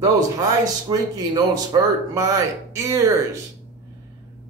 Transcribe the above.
Those high squeaky notes hurt my ears.